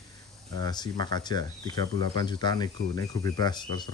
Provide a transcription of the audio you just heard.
Simak aja, 38 juta nego, nego bebas, terserah.